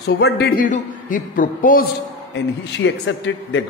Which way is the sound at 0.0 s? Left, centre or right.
Left.